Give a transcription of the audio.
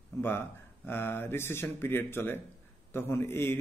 বা recession period চলে, তখন এই